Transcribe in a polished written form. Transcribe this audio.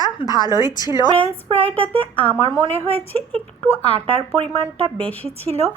ভালোই ছিল। ফ্রেঞ্চ ফ্রাইটাতে আমার মনে হয়েছে একটু আটার পরিমাণটা বেশি ছিল।